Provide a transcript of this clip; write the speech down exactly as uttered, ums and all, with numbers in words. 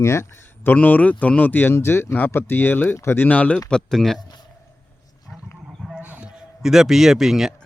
தொண்ணூறு தொண்ணூற்றி அஞ்சு நாற்பத்தி ஏழு பதினாலு பத்துங்க. இதே பிஏபிங்க.